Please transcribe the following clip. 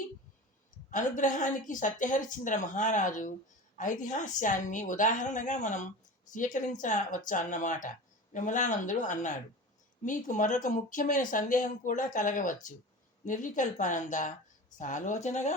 అనుగ్రహానికి సత్యహరిశ్చంద్ర మహారాజు ఐతిహాస్యాన్ని ఉదాహరణగా మనం స్వీకరించవచ్చు అన్నమాట విమలానందుడు అన్నాడు. మీకు మరొక ముఖ్యమైన సందేహం కూడా కలగవచ్చు. నిర్వికల్పానంద, సాలోచనగా.